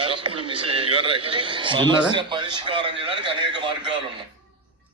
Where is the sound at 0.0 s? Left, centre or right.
Centre.